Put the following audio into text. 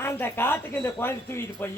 அந்த காட்டுக்கு இந்த குழந்தை தூக்கிட்டு போய்.